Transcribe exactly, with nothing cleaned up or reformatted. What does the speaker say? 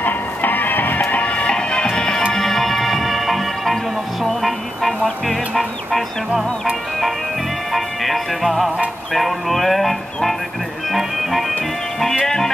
Yo no soy como aquel que se va, que se va, pero luego regresa.